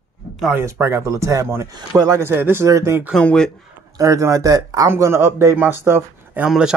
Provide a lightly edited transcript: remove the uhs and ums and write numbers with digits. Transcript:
Oh yeah, it's probably got the little tab on it. But like I said, this is everything it come with, everything like that. I'm gonna update my stuff, and I'm gonna let y'all.